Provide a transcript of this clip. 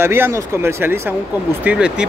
Todavía nos comercializan un combustible tipo